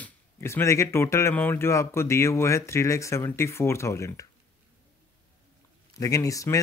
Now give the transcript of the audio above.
इसमें देखिए total amount जो आपको दिए वो है 3,74,000, लेकिन इसमें।